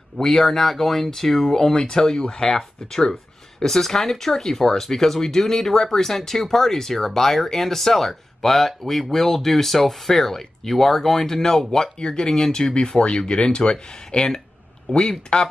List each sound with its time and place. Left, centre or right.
0.4 s speech: centre
2.4 s speech: centre